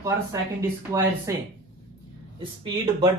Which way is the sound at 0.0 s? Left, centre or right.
Centre.